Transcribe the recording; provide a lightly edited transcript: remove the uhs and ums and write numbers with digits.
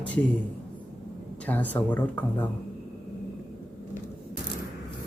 ฉี่ ชาเสาวรสของเรา